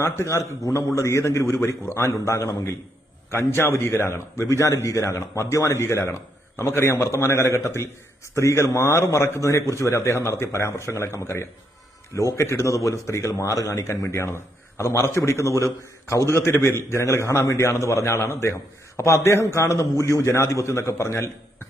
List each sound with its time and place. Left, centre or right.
0.0 s a man's voice: left
3.2 s a man's voice: left